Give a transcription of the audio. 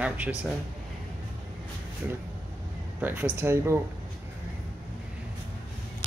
Couches here. Little breakfast table.